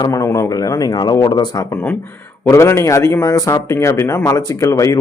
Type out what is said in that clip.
உணவுகள் எல்லாம் நீங்கள் அளவோடு தான் சாப்பிடணும். ஒருவேளை நீங்கள் அதிகமாக சாப்பிட்டீங்க அப்படின்னா மலச்சிக்கல், வயிறு